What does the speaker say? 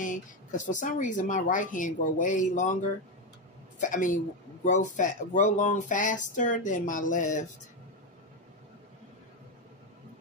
Because for some reason my right hand grow way longer. I mean, grow long faster than my left.